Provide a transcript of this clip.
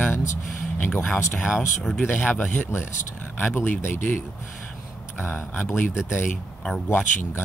Guns and go house to house, or do they have a hit list? I believe they do. I believe that they are watching guns.